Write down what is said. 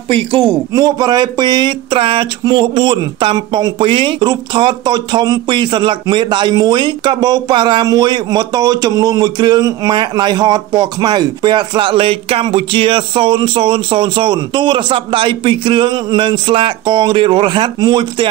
2គូ មួកបារ៉េ2 ត្រាឈ្មោះ4 តាមប៉ុង2 រូបថតតូចធំ2សន្លឹក មេដៃ1 កាបូបប៉ារ៉ា1 ម៉ូតូចំនួន1គ្រឿងម៉ាកណៃហតពណ៌ខ្មៅ ពាក់ស្លាកលេខកម្ពុជា0000 ទូរស័ព្ទដៃ2គ្រឿង និងស្លាកកងរាជរដ្ឋមួយផ្ទាំង។